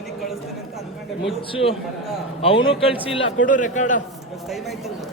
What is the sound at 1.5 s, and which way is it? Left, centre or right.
A man's voice, centre.